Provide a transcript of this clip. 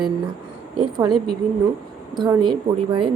না। এর ফলে বিভিন্ন ধরনের পরিবারের।